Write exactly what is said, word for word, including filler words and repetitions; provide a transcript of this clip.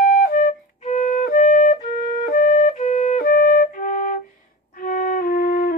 (no speech)